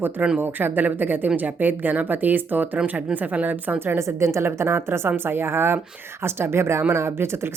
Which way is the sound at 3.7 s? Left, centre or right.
Right.